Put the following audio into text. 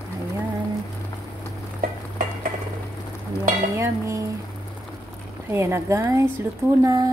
Ayan. Yummy, yummy. Ayan na guys, luto na.